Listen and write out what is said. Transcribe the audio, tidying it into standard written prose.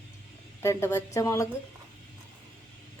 രണ്ട് പച്ചമുളക്.